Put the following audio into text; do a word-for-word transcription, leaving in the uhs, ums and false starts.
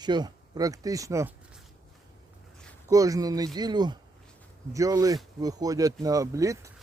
Що практично кожну неділю бджоли виходять на обліт.